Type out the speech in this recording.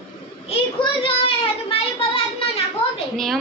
ઈ ખુશ રહે તો મારી પર વાત ના નાખો બે. ને.